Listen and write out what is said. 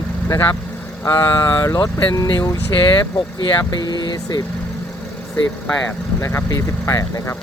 นะครับ รถเป็น New Shape 6 เกียร์ปี 10 18 นะครับ ปี 18 นะครับ